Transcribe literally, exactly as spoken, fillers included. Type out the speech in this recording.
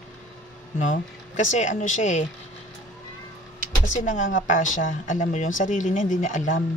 No? Kasi ano siya eh, kasi nangangapa siya. Alam mo yon, sarili niya, hindi niya alam.